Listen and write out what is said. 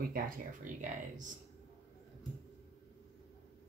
We got here for you guys.